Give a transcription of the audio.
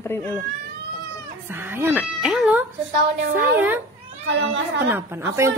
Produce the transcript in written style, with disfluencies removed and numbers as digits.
Elo. Sayang, nak Elo. Setahun yang lalu, kalau nggak salah. Kenapa? Apa yang